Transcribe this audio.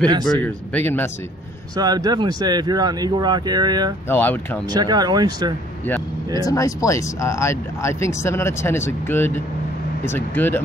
Big burgers, big and messy. So I would definitely say if you're out in Eagle Rock area, Oh, I would come. Check out Oinkster. Yeah. It's a nice place. I think 7 out of 10 is a good.